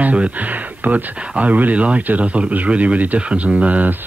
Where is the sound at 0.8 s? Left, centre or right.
Right.